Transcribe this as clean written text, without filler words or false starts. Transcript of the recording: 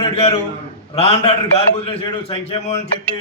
రెడ్డి గారు రాండ్ ఆర్డర్ గాలి కుదిలేసాడు సంక్షేమం అని చెప్పి.